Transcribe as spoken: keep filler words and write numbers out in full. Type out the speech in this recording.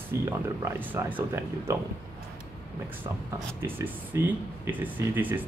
C on the right side so that you don't mix up. Uh, this is C, this is C, this is.